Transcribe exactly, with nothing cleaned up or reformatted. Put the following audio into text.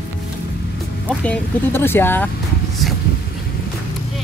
Oke, ikuti terus ya.